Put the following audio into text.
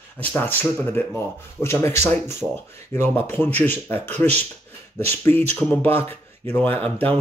and start slipping a bit more, which I'm excited for. You know, my punches are crisp, the speed's coming back. You know, I'm down.